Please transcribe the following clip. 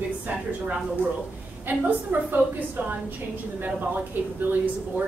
Centers around the world. And most of them are focused on changing the metabolic capabilities of organs.